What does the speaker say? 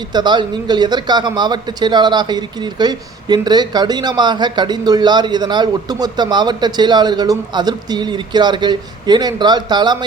நீங்கள் எதற்காக மாவட்ட செயலாளராக இருக்கிறீர்கள் என்று கடினமாக கடிந்துள்ளார். இதனால் ஒட்டுமொத்த மாவட்ட செயலாளர்களும் அதிருப்தியில் இருக்கிறார்கள். ஏனென்றால் தலைமை.